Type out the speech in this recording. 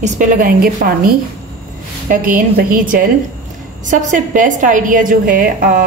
इस पे लगाएंगे पानी, अगेन वही जेल। सबसे बेस्ट आइडिया जो है।